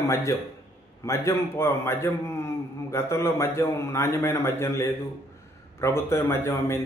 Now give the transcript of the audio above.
మద్యం గతంలో మద్యం నాణ్యమైన మద్యం లేదు, ప్రభుత్వమే మద్యం అమ్మింది.